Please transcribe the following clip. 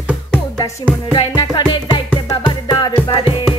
উদাসী মন রয় না ঘরে, যাইতে বাবার দরবারে।